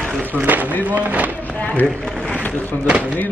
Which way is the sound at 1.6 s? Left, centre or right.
Left.